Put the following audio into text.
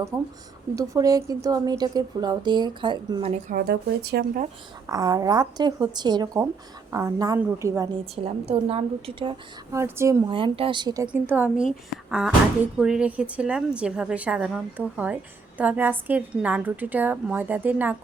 এরকম দুপুরে কিন্তু আমি এটাকে পোলাও দিয়ে মানে খাওয়া দাওয়া করেছি আমরা। আর রাত্রে হচ্ছে এরকম নান রুটি বানিয়েছিলাম। তো নান রুটিটা আর যে ময়ানটা সেটা কিন্তু আমি আগেই করে রেখেছিলাম, যেভাবে সাধারণত হয়। তো আমি আজকের নান রুটিটা ময়দা দিয়ে না।